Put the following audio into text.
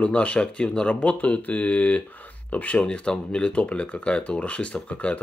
Наши активно работают, и вообще у них там в Мелитополе какая-то, у рашистов какая-то.